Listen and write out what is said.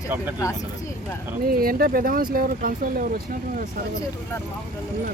రాసిచ్చి. మీ ఏంటంటే పెద్ద మనుషులు ఎవరు, కౌన్సిలర్లు ఎవరు వచ్చినట్టు సార్? ఉన్నారు మా ఊళ్ళో.